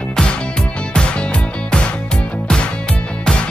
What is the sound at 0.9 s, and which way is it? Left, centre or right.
Music, centre.